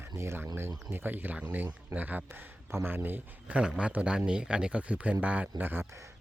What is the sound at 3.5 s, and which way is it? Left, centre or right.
A man's voice, centre.